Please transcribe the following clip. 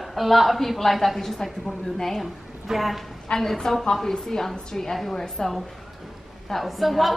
A lot of people like that, they just like the Bugaboo name. Yeah. And it's so popular, you see it on the street everywhere, so that would be So what